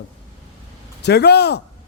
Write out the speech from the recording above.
제가.